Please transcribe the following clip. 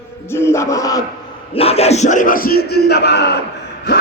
জিন্দাবাদ, নাগেশ্বরীবাসী জিন্দাবাদ।